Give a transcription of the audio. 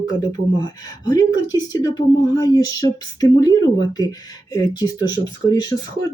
Допомагає. Горілка в тісті допомагає, щоб стимулювати тісто, щоб скоріше сходило.